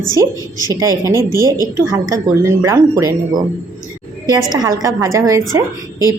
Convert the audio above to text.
সেটা এখানে দিয়ে একটু হালকা গোল্ডেন ব্রাউন করে নেব। পেঁয়াজটা হালকা ভাজা হয়েছে। এই।